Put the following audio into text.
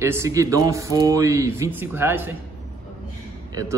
Esse guidão foi R$ 25, foi? Eu tô